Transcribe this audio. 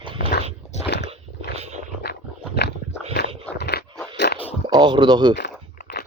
Ağrı Dağı.